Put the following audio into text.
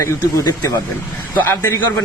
ইউটিউবে দেখতে পারবেন। তো আর দেরি করবেন।